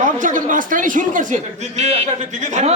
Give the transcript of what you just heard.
সব জায়গায় মাস্তানি শুরু করছে। ডিগ্রি।